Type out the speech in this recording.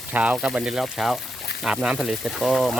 เช้าครับวันนี้รอบเช้า อาบน้ำทะเลเสร็จก็